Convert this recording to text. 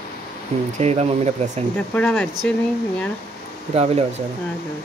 ശരി, ഇതാ മമ്മിയുടെ പ്രസൻറ്റ്. ഇതെപ്പോഴാണ് വരച്ചത് നീ? ഞാൻ രാവിലെ വരച്ചാണ്. ആ.